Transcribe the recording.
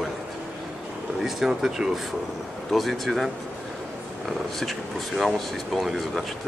Военните. Истината е, че в този инцидент всички професионално са изпълнили задачите.